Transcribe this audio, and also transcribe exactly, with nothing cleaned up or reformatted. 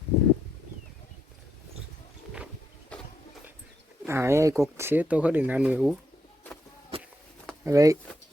હા, અહીંયા કોક છે તો ખરી નાનું એવું. હવે.